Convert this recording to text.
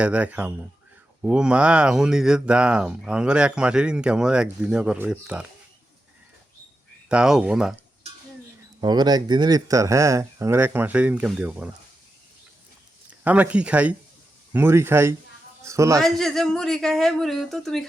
দেখামু। ও মা, হুনিদের দাম আমার এক মাসের ইনকাম একদিনে করবো ইফতার, তাও হবো না। ওগর একদিনের ইফতার, হ্যাঁ, আমার এক মাসের ইনকাম দিয়ে হবো না। আমরা কি খাই? মুড়ি খাই, ছোলা। মানুষে যে মুড়ি খায়, হে মুড়ি তো তুমি।